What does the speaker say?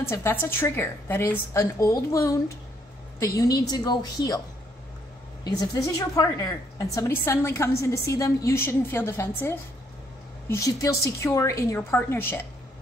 That's a trigger. That is an old wound that you need to go heal. Because if this is your partner and somebody suddenly comes in to see them, you shouldn't feel defensive. You should feel secure in your partnership.